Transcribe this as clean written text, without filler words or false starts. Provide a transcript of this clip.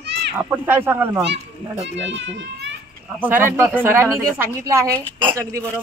आपण काय सांगाल मॅडम याविषयी? आपण सरांनी जे सांगितलं आहे तेच अगदी बरोबर.